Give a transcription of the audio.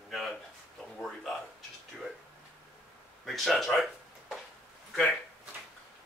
None. Don't worry about it. Just do it. Makes sense, right? Okay.